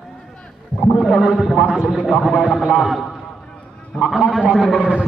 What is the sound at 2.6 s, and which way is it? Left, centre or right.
Speech, centre.